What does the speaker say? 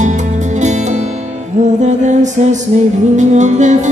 Other dancers may be on the